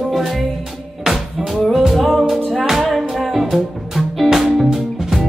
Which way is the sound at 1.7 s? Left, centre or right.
Centre.